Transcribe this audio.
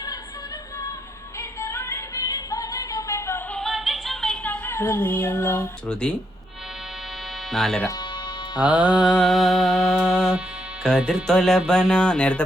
ശ്രുതി 4.5. ആ കതിർ തൊലബന നേരത്തെ.